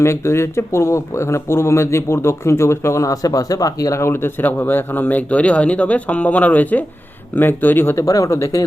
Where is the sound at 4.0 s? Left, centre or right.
Left.